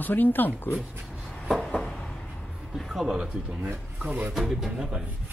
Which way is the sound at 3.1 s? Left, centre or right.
Right.